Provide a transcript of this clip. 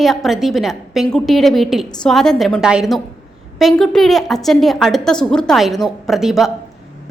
പ്രദീപിന് പെൺകുട്ടിയുടെ വീട്ടിൽ സ്വാതന്ത്ര്യമുണ്ടായിരുന്നു. പെൺകുട്ടിയുടെ അച്ഛന്റെ അടുത്ത സുഹൃത്തായിരുന്നു പ്രദീപ്.